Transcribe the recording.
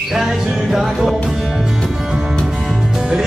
Reizen ga ik rond.